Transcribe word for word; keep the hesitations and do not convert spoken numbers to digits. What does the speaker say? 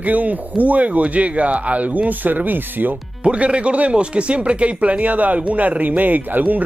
Que un juego llega a algún servicio, porque recordemos que siempre que hay planeada alguna remake, algún